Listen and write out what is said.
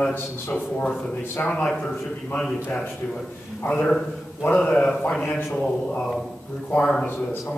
And so forth, and they sound like there should be money attached to it. What are the financial requirements of this? How